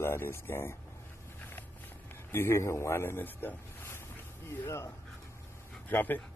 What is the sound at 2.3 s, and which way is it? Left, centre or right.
Speech, left.